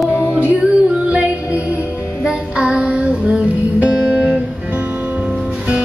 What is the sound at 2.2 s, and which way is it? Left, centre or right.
Music, centre.